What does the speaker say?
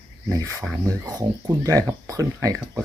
ในฝ่ามือของคุณยายครับเพิ่นให้ครับก็